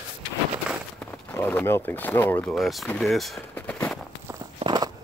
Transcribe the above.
All the melting snow over the last few days.